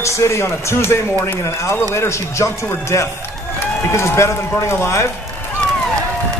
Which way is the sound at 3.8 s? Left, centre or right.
Left.